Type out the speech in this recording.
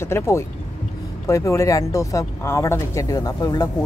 പോയപ്പോൾ ഇവള് 2 ദിവസം അവിടെ നിൽക്കേണ്ടി വന്നു. അപ്പോൾ ഇവളുടെ.